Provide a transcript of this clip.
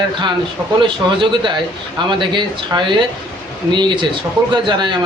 খান সকলের সহযোগিতায় আমাদেরকে ছাড়িয়ে নিয়ে গেছে। সকলকে জানাই।